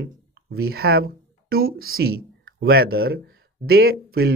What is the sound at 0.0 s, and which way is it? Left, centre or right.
Speech, right.